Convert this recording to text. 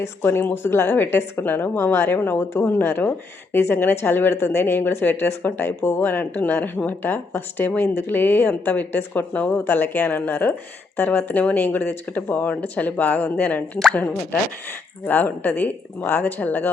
వేసుకొని ముసుగులాగా పెట్టేసుకున్నాను. మా వారేమో నవ్వుతూ ఉన్నారు, నిజంగానే చలి పెడుతుంది, నేను కూడా స్వెటర్ వేసుకుంటే అయిపోవు అని అంటున్నారు అనమాట. ఫస్ట్ ఏమో ఎందుకులే అంత పెట్టేసుకుంటున్నావు తలకే అని అన్నారు. తర్వాతనేమో నేను కూడా తెచ్చుకుంటే బాగుండు, చలి బాగుంది అని అంటున్నారు అనమాట. అలా ఉంటుంది, బాగా చల్లగా.